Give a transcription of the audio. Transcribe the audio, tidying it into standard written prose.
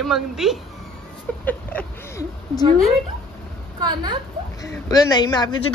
मंगती। खाना है बेटा, खाना है आपको? बोले नहीं, मैं आपकी।